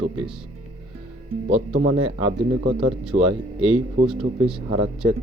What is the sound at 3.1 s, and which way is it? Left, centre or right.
Speech, right.